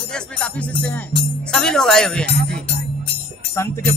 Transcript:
विदेश में काफी शिष्य हैं, सभी लोग आए हुए हैं जी। संत के।